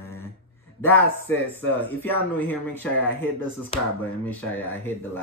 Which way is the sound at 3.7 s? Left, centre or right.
Centre.